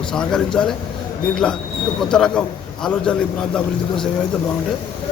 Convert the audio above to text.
సహకరించాలి. దీంట్లో ఇంకా కొత్త రకం ఆలోచనలు ఈ ప్రాంత అభివృద్ధి కోసం ఏవైతే బాగుంటాయి.